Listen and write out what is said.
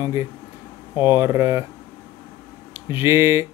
होंगे। और ये।